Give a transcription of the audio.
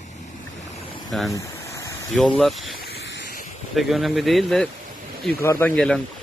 Yani yollar pek önemli değil de yukarıdan gelen.